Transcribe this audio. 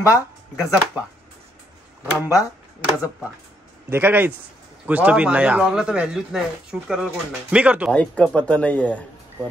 रंबा गजप्पा, रंबा गजप्पा. देखा गाइस, कुछ तो भी नया. ब्लॉगला तर व्हॅल्यूच नाही, शूट करायला कोण नाही. मी करतो. बाईक का पता नहीं है पर.